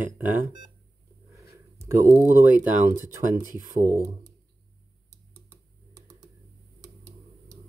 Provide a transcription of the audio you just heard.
There. Go all the way down to 24.